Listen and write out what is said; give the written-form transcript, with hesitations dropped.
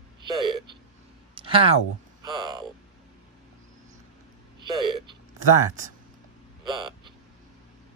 Say it. How. How. Say it. That. That.